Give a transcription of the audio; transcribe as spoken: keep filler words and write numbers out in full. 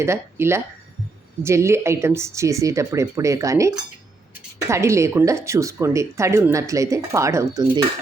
లేదా ఇలా jelly items చేసేటప్పుడు ఎప్పుడే కానీ తడి లేకుండా చూసుకోండి. తడి ఉన్నట్లయితే పాడవుతుంది.